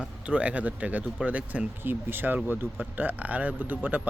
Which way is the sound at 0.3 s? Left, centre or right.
Centre.